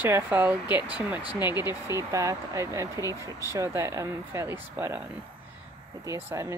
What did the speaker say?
Sure if I'll get too much negative feedback. I'm pretty sure that I'm fairly spot on with the assignment.